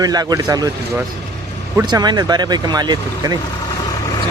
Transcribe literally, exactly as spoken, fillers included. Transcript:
नवीन लागवडी चालू होतील बस. पुढच्या महिन्यात बऱ्यापैकी माल येतील का नाही?